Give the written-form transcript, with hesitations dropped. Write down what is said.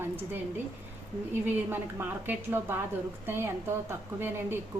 మంచిదే అండి. ఇవి మనకి మార్కెట్లో బాగా దొరుకుతాయి, ఎంతో తక్కువేనండి, ఎక్కువ.